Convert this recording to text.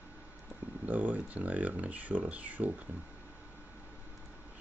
Давайте, наверное, еще раз щелкнем.